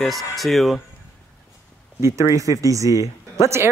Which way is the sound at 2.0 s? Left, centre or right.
Right.